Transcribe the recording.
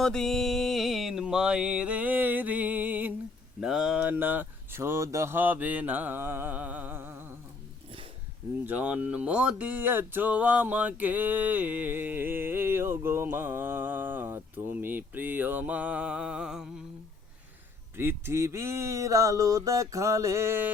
দিন মায়ের ঋণ না না শোধ হবে না। জন্ম দিয়েছ আমাকে ওগো মা, তুমি প্রিয় মা, পৃথিবীর আলো দেখালে।